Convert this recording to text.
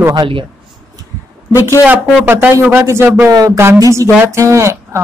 लोहा लिया। देखिए, आपको पता ही होगा कि जब गांधी जी गए थे